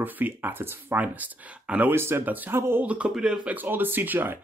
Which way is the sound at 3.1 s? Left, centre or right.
Centre.